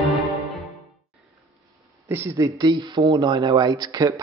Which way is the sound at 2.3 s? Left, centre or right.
Right.